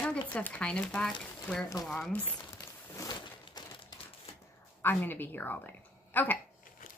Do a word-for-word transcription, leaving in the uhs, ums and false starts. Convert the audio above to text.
I don't get stuff kind of back where it belongs, I'm gonna be here all day. Okay.